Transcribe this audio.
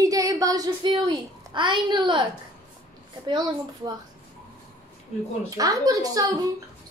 3D Bowser Fury. Eindelijk. Ik heb er heel lang op verwacht. Eigenlijk moet ik zo doen.